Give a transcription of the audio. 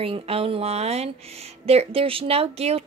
Online. There's no guilt.